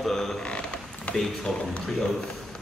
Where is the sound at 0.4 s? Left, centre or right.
Left.